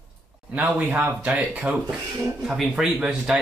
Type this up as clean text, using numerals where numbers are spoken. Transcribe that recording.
Now we have Diet Coke. Caffeine free versus Diet.